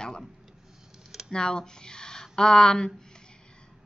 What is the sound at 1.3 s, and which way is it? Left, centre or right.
Speech, centre.